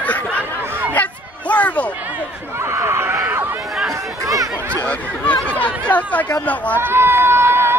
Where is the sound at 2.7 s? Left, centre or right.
Right.